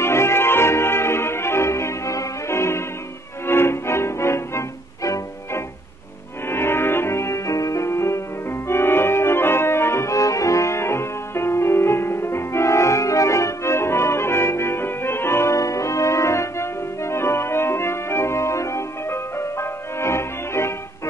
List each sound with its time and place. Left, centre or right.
0.0 s music: left